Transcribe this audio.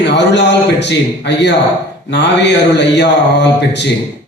அருளால் பெற்றேன் ஐயா, நாவே அருள் ஐயா ஆல் பெற்றேன்.